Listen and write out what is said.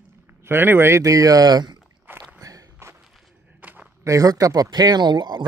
So anyway, they hooked up a panel